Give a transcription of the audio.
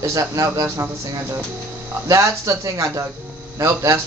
Is that... No, that's not the thing I dug. That's the thing I dug. Nope, that's